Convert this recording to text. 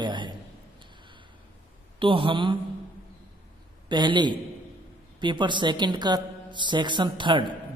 गया है। तो हम पहले पेपर सेकंड का सेक्शन थर्ड।